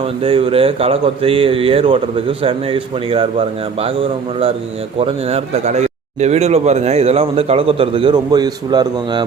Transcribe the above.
வந்து இவர் களை கொத்தி ஏர் ஓட்டுறதுக்கு செம்மையாக யூஸ் பண்ணிக்கிறார் பாருங்க. பார்க்கவே ரொம்ப நல்லா இருக்குங்க. குறைஞ்ச நேரத்தில் களை. இந்த வீடியோவில் பாருங்கள், இதெல்லாம் வந்து களை கொத்துறதுக்கு ரொம்ப யூஸ்ஃபுல்லாக இருக்குங்க.